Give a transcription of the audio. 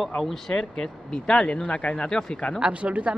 A un ser que es vital en una cadena trófica, ¿no? Absolutamente.